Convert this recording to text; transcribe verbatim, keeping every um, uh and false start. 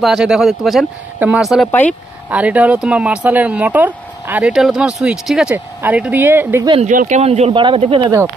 আছে দেখো, দেখতে পাচ্ছেন এটা মার্শালের পাইপ, আর এটা হলো তোমার মার্শালের মোটর, আর এটা হলো তোমার সুইচ, ঠিক আছে। আর এটা দিয়ে দেখবেন জল কেমন জল বাড়াবে, দেখবেন দেখো।